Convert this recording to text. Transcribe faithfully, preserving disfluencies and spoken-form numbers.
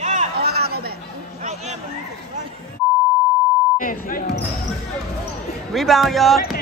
Oh, I gotta go back. Rebound, y'all.